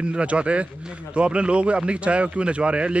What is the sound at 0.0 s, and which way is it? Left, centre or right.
Speech, right.